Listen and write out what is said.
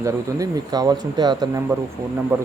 జరుగుతుంది. మీకు కావాల్సి ఉంటే అతని number, phone number.